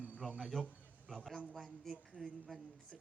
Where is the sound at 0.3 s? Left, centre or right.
Centre.